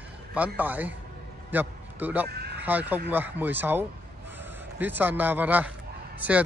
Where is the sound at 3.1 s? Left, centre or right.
Centre.